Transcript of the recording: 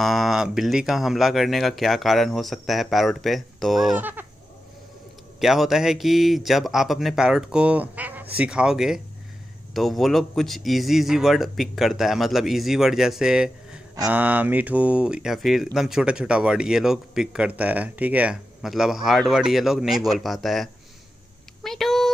बिल्ली का हमला करने का क्या कारण हो सकता है पैरोट पे? तो क्या होता है कि जब आप अपने पैरोट को सिखाओगे तो वो लोग कुछ easy easy word pick करता है। मतलब इजी वर्ड जैसे मीठू या फिर एकदम छोटा छोटा वर्ड ये लोग पिक करता है, ठीक है। मतलब हार्ड वर्ड ये लोग नहीं बोल पाता है। मीठू।